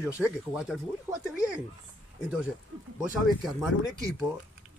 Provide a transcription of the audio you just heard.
Yo sé que jugaste al fútbol y jugaste bien. Entonces, vos sabés que armar un equipo.